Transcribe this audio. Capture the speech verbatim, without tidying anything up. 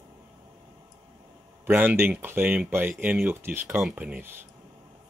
Branding claimed by any of these companies.